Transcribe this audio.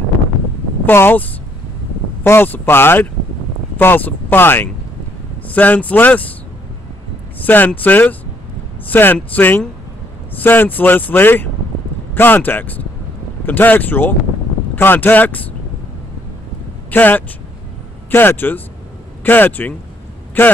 False, falsified, falsifying. Senseless, senses, sensing, senselessly. Context, contextual, context. Catch, catches, catching.